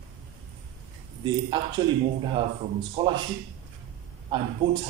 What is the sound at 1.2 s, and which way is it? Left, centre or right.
Speech, centre.